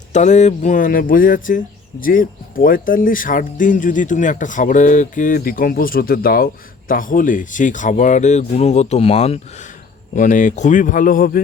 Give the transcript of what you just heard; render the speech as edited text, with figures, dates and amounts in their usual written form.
তাহলে মানে বোঝা যাচ্ছে যে 45-60 দিন যদি তুমি একটা খাবারকে ডিকম্পোস্ট হতে দাও, তাহলে সেই খাবারের গুণগত মান মানে খুবই ভালো হবে।